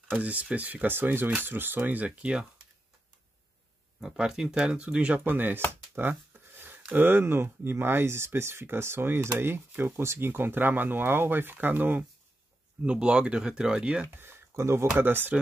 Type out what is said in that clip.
As especificações ou instruções aqui, ó. Na parte interna, tudo em japonês, tá? Ano e mais especificações aí que eu consegui encontrar, manual, vai ficar no blog do Retroaria. Quando eu vou cadastrando.